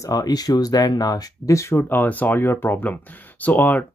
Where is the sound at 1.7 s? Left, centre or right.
Left.